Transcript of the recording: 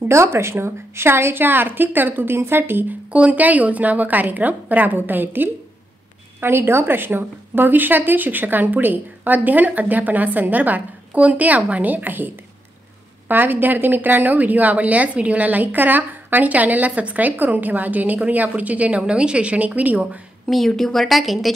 ड प्रश्न, शाळेच्या आर्थिक तरतुदींसाठी कोणत्या योजना व कार्यक्रम राबवता येतील? आणि ड प्रश्न, भविष्यातील शिक्षकांपुढे अध्ययन अध्यापनासंदर्भात कोणते आव्हाने आहेत? पहा विद्यार्थी मित्रांनो, व्हिडिओ आवडल्यास व्हिडिओला लाईक करा आणि चॅनलला सबस्क्राईब करून ठेवा, जेणेकरून यापुढचे जे नवनवीन शैक्षणिक व्हिडिओ मी यूट्यूबवर टाकेन.